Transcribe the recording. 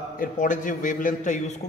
এরপরে যে ওয়েভলেন্থটা ইউজ করব।